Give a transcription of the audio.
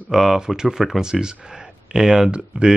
for two frequencies, and